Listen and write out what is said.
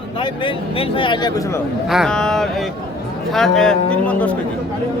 ভাই মেন ভাই আইডিয়া করেছিল। হ্যাঁ। আর এই 3 মণ 10 কেজি।